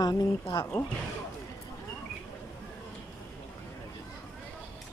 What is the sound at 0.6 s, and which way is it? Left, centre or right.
Speech, left.